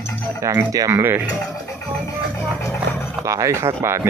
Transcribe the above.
อย่างแจ่มเลย หลายคักบาดนี้